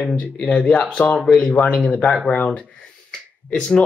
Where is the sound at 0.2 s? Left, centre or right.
Left.